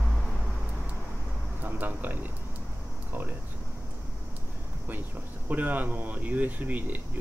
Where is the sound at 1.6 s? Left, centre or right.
Right.